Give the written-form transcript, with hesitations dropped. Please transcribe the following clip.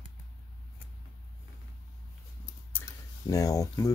Now,